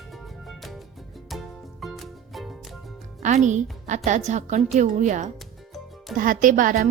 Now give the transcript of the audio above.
आणि आता झाकण ठेवूया. 10 ते 12.